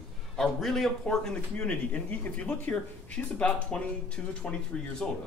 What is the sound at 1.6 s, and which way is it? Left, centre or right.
Speech, left.